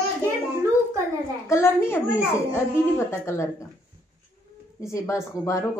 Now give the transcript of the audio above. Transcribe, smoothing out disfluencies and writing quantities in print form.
ये blue colour है। Colour नहीं अभी इसे, अभी नहीं पता कलर का, इसे बस गुब्बारों को।